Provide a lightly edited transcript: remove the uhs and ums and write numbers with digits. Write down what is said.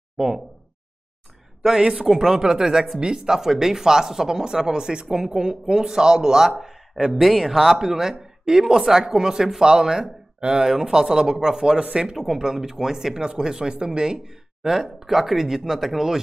Bom, então é isso, comprando pela 3xBit, tá? Foi bem fácil, só para mostrar para vocês como com o saldo lá, é bem rápido, né? E mostrar que, como eu sempre falo, né? Eu não falo só da boca para fora, eu sempre estou comprando Bitcoin, sempre nas correções também, né? Porque eu acredito na tecnologia.